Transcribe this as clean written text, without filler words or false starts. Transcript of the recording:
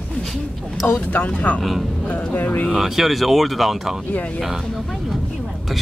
Old downtown. Very. Here is old downtown. Yeah.